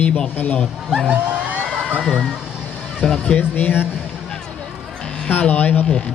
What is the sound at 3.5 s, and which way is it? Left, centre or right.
Speech, left.